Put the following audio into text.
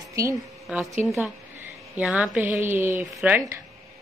आस्तीन का। यहाँ पे है ये फ्रंट।